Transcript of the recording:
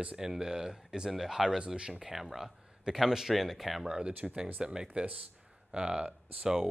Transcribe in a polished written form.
Is in the high resolution camera. The chemistry and the camera are the two things that make this so